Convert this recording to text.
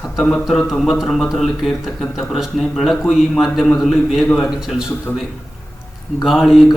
1999ರಲ್ಲಿ ಕೇಳಿರ್ತಕ್ಕಂಥ ಪ್ರಶ್ನೆ, ಬೆಳಕು ಈ ಮಾಧ್ಯಮದಲ್ಲಿ ವೇಗವಾಗಿ ಚಲಿಸುತ್ತದೆ. ಗಾಳಿ.